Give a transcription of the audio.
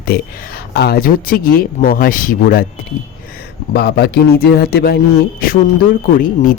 আজ হচ্ছে গিয়ে মহাশিবরাত্রি। বাবাকে নিজের হাতে বানিয়ে সুন্দর করে।